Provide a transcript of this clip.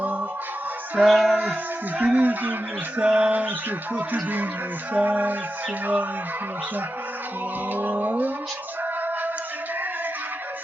Sen sikini dinle, sen kötü dinle, sen.